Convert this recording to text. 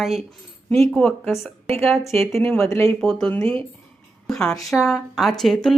నీకు ఒక్కసారిగా చేతిని వదిలైపోతుంది. హర్ష ఆ చేతులు.